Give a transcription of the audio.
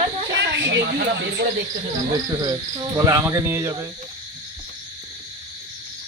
দেখতেছে, বলে আমাকে নিয়ে যাবে।